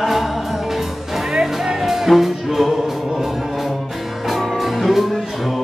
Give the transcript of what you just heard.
Toujours, toujours.